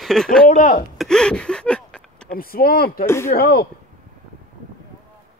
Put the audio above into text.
Dakota! I'm swamped. I need your help.